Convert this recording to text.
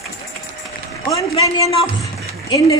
Und wenn ihr noch in den